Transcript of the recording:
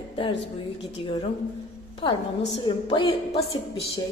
Derz boyu gidiyorum. Parmağımla sırıyorum. Basit bir şey.